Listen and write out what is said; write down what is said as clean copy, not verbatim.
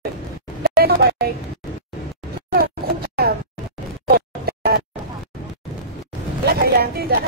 ได้เข้าไป เพื่อคุกคาม กดดัน และพยายามที่จะ